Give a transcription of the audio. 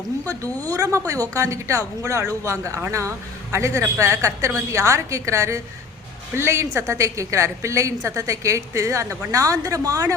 ரொம்ப தூரமாக போய் உக்காந்துக்கிட்டு அவங்களும் அழுவாங்க. ஆனால் அழுகிறப்ப கர்த்தர் வந்து யாரை கேட்குறாரு? பிள்ளையின் சத்தத்தை கேட்குறாரு. பிள்ளையின் சத்தத்தை கேட்டு அந்த வனாந்திரமான